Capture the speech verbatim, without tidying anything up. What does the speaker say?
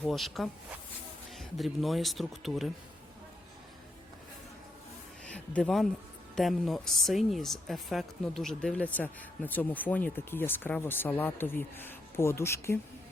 Гошка дрібної структури. Диван темно-синій, з ефектно дуже дивляться на цьому фоні такі яскраво салатові подушки.